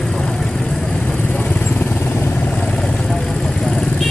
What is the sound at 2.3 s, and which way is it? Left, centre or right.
Vehicle, left.